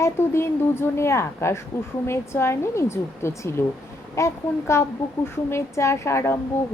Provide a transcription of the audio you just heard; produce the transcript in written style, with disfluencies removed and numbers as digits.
এতদিন দুজনে আকাশ কুসুমের চয়নে নিযুক্ত ছিল, এখন কাব্যকুসুমের চাষ আরম্ভ।